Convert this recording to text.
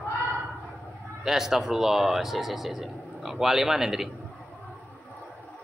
Ya astagfirullah, si. Kok kuali mana tadi?